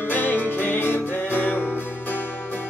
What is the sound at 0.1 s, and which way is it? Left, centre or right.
Music, left.